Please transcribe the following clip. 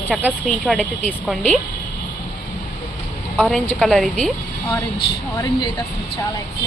చక్కగా screen shot అయితే తీసుకోండి. ఆరెంజ్ కలర్ ఇది. ఆరెంజ్, ఆరెంజ్ అయితే అసలు చాలా.